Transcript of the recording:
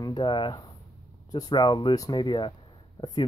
And just rattled loose maybe a few